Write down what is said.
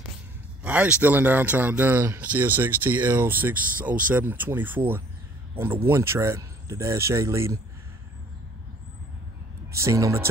All right, still in downtown Dunn, CSXT L60724 on the one track, the Dash 8 leading. Seen on the